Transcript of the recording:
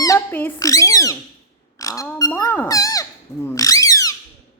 பேசுவேன். ஆமாம். ம்.